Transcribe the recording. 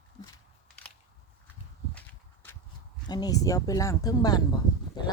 อันนี้สิเอาไปล้างเทิงบ้านบ่ไปล้าง